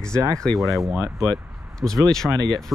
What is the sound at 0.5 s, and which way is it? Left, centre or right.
Speech, centre.